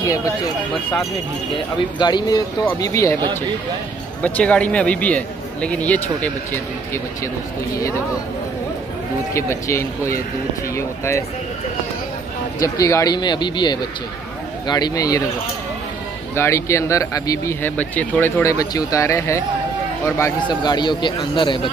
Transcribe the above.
गए बच्चे बरसात में भीग गए। अभी गाड़ी में तो अभी भी है बच्चे, बच्चे गाड़ी में अभी भी है, लेकिन ये छोटे बच्चे हैं, दूध के बच्चे दोस्तों। ये देखो दूध के बच्चे, इनको ये दूध चाहिए होता है, जबकि गाड़ी में अभी भी है बच्चे। गाड़ी में ये देखो गाड़ी के अंदर अभी भी है बच्चे, थोड़े थोड़े बच्चे उतारे हैं और बाकी सब गाड़ियों के अंदर है बच्चे।